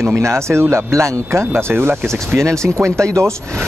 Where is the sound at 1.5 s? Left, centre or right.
Right.